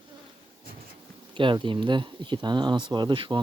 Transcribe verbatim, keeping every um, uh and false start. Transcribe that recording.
Geldiğimde iki tane anası vardı. Şu an